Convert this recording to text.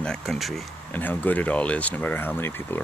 That country and how good it all is, no matter how many people are.